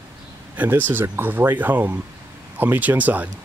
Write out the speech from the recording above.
And this is a great home. I'll meet you inside.